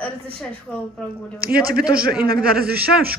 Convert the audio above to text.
Разрешаешь школу прогуливать. Я тебе тоже иногда разрешаю.